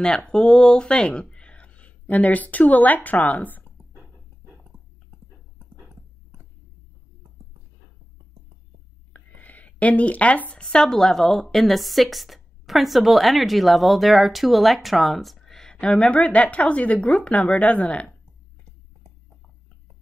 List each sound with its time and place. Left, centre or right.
0.3 s speech: centre
9.1 s a sound: left
10.6 s a woman's voice: centre